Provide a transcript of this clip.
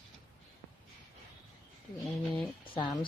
อยู่ในนี้สาม